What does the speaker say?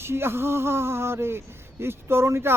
আরে এই তরণীটা।